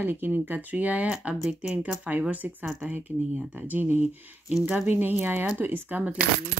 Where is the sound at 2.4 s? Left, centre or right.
Right.